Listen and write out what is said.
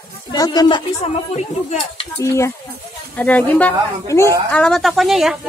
Oke, Mbak. Sama furing juga. Iya. Ada lagi, Mbak. Ini alamat tokonya ya?